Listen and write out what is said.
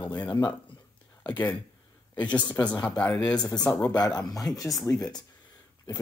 In. I'm not, again, it just depends on how bad it is. If it's not real bad, I might just leave it. If